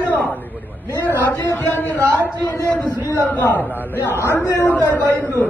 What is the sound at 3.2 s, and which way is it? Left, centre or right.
Speech, left.